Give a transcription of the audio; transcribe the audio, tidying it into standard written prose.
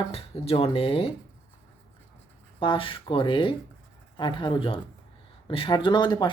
জনে পাশ করে 18 জন, মানে 60 জনের মধ্যে পাশ।